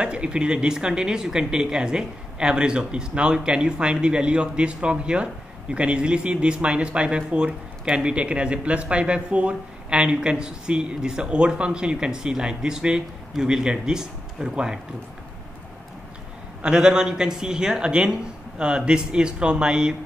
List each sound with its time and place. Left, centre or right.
0.0 s speech: right
16.6 s a man's voice: centre